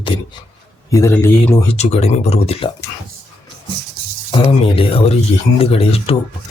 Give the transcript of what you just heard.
ಇದರಲ್ಲಿ ಏನೂ ಹೆಚ್ಚು ಕಡಿಮೆ ಬರುವುದಿಲ್ಲ. ಆಮೇಲೆ ಅವರಿಗೆ ಹಿಂದುಗಡೆ ಎಷ್ಟು.